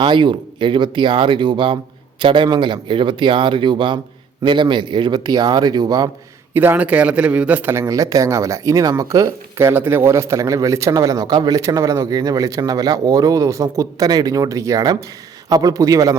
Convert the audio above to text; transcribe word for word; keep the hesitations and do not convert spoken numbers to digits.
ആയൂർ എഴുപത്തി ആറ് രൂപ, ചടയമംഗലം എഴുപത്തി ആറ് രൂപ, നിലമേൽ എഴുപത്തി ആറ് രൂപ. ഇതാണ് കേരളത്തിലെ വിവിധ സ്ഥലങ്ങളിലെ തേങ്ങാ വില. ഇനി നമുക്ക് കേരളത്തിലെ ഓരോ സ്ഥലങ്ങളിലെ വെളിച്ചെണ്ണ വില നോക്കാം. വെളിച്ചെണ്ണ വില നോക്കി കഴിഞ്ഞാൽ വെളിച്ചെണ്ണ വില ഓരോ ദിവസവും കുത്തനെ ഇടിഞ്ഞുകൊണ്ടിരിക്കുകയാണ്. അപ്പോൾ പുതിയ വില.